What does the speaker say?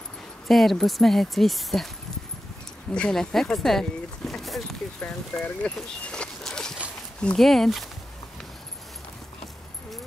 Szerbusz, mehetsz vissza. Ide lefekszel? Ez kis. Igen.